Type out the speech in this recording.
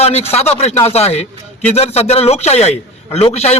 आणि एक साधा प्रश्न असा आहे की जर सध्याला लोकशाही आहे, लोकशाही.